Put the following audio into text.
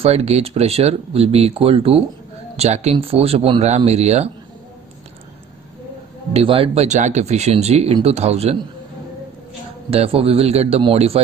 Modified gauge pressure will be equal to jacking force upon ram area divided by jack efficiency into 1000. Therefore, we will get the modified